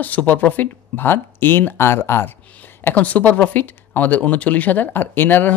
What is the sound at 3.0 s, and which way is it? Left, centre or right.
Speech, left.